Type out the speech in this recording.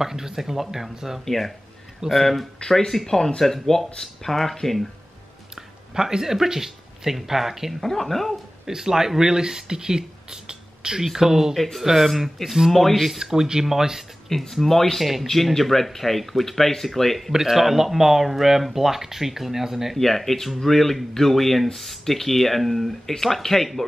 Back into a second lockdown, so yeah. We'll see. Tracy Pond says, "What's parkin?" Is it a British thing, parkin? I don't know. It's like really sticky, treacle, it's moist, squidgy, moist. It's moist cake, gingerbread cake, which basically, but it's got a lot more black treacle in it, hasn't it? Yeah, it's really gooey and sticky, and it's like cake, but